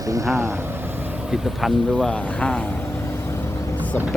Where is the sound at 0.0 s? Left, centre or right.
Right.